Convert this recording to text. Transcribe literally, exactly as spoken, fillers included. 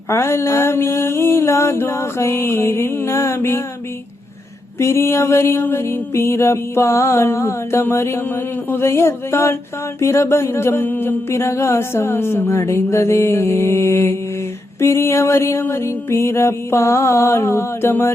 அல மீலாது கைரின் நபி. பிரியவரின் பிறப்பால் உத்தமரின் உதயத்தால் பிரபஞ்சம் பிரகாசம் அடைந்ததே. பிரியவரின் பிறப்பால் உத்தம.